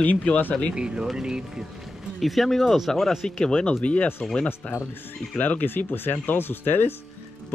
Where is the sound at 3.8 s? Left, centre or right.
Left.